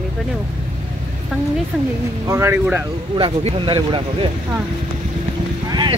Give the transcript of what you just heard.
पनि हो सँगै सँगै। अगाडि उडाएको कि सन्दाले उडाएको के।